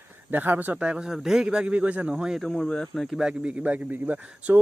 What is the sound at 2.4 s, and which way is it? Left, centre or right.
Speech, centre.